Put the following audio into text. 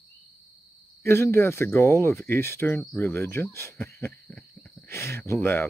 Isn't that the goal of Eastern religions? Laugh.